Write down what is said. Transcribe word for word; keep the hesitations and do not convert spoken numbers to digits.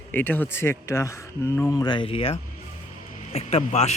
এটা হচ্ছে একটা নোংরা এরিয়া, একটা বাসা।